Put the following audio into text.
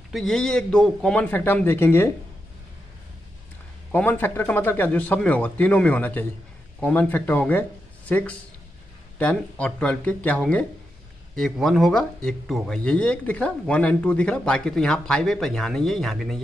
तो यही एक दो कॉमन फैक्टर हम देखेंगे। कॉमन फैक्टर का मतलब क्या, जो सब में होगा, तीनों में होना चाहिए। कॉमन फैक्टर हो गए 6, 10 और 12 के क्या होंगे, एक 1 होगा, एक 2 होगा। यही एक दिख रहा, 1 एंड 2 दिख रहा, बाकी तो यहाँ 5 है पर यहाँ नहीं है, यहाँ भी नहीं है।